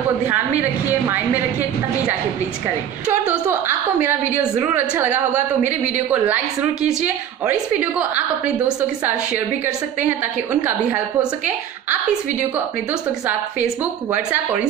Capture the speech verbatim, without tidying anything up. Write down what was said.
को ध्यान में रखिए, माइंड में रखिए, तभी जाके ब्लीच करें। और दोस्तों आपको मेरा वीडियो जरूर अच्छा लगा होगा तो मेरे वीडियो को लाइक जरूर कीजिए और इस वीडियो को आप अपने दोस्तों के साथ शेयर भी कर सकते हैं ताकि उनका भी हेल्प हो सके। आप इस वीडियो को अपने दोस्तों के साथ फेसबुक, व्हाट्सएप और।